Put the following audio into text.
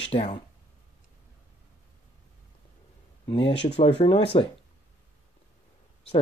Down. And the air should flow through nicely. So